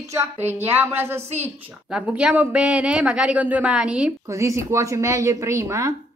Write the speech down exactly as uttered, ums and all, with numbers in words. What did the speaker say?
Prendiamo la salsiccia, la buchiamo bene, magari con due mani, così si cuoce meglio prima.